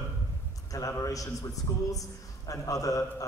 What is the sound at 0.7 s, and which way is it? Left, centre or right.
A man's voice, left.